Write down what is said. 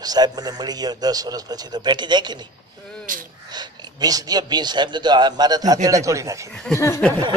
સાહેબ મને મળી ગયો 10 વર્ષ પછી તો ભેટી જાય કે નહીં? 20 દે 20 સાહેબને તો મારા હાથેડા તોડી નાખે.